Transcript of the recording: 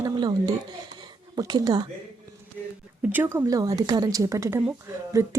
ఉంది. ముఖ్యంగా ఉద్యోగంలో అధికారం చేపట్టడము, వృత్తి.